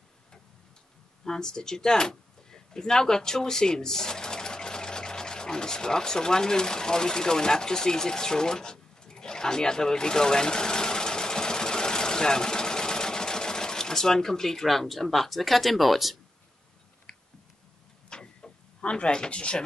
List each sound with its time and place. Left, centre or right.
1.2 s speech: centre
18.1 s a sound: centre
18.8 s speech: left